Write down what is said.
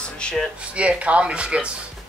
And shit. Yeah, comedy skits.